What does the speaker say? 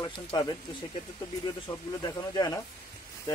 Collection পাবেন। তো সেক্ষেত্রে তো ভিডিওতে সবগুলো দেখানো যায় না। তো।